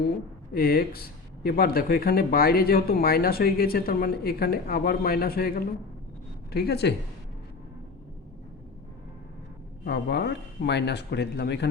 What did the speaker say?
2x। এবার দেখো, এখানে বাইরে যেহেতু মাইনাস হয়ে গেছে, তার মানে এখানে আবার মাইনাস হয়ে গেল, ঠিক আছে? আবার মাইনাস করে দিলাম। এখানে।